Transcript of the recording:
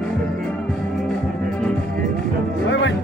Bye bye.